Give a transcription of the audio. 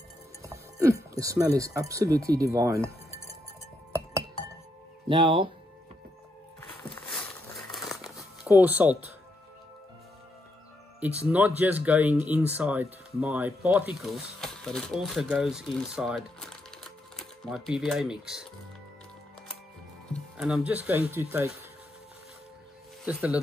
The smell is absolutely divine. Now, coarse salt. It's not just going inside my particles, but it also goes inside my PVA mix. And I'm just going to take just a little.